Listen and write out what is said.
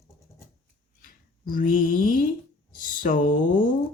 We saw.